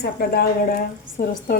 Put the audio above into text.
આપણા દાળવડા સરસ.